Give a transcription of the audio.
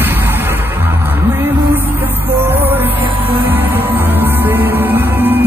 Me buscas porque puedo seguir.